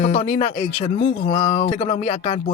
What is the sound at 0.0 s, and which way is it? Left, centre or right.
Speech, left.